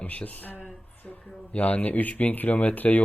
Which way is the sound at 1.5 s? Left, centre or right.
Left.